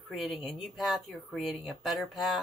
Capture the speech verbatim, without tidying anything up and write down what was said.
Creating a new path. You're creating a better path.